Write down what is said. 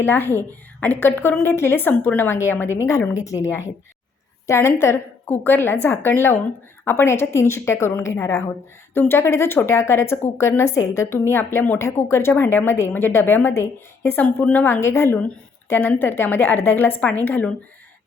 आहे आणि कट करून घेतलेले संपूर्ण वांगे यामध्ये मी घालून घेतलेले आहेत. त्यानंतर कुकरला झाकण लावून आपण याच्या 3 शिट्ट्या करून घेणार आहोत. तुमच्याकडे जर छोट्या आकाराचं कुकर नसेल तर तुम्ही आपल्या मोठ्या कुकरच्या भांड्यामध्ये म्हणजे डब्यामध्ये हे संपूर्ण वांगे घालून त्यानंतर त्यामध्ये अर्धा ग्लास पाणी घालून.